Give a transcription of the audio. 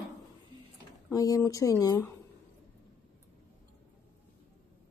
Ay, hay mucho dinero.